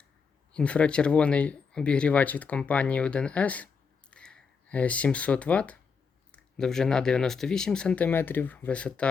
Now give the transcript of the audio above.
Інфрачервоний обігрівач від компанії 1С, 700 Вт, довжина 98 см, висота.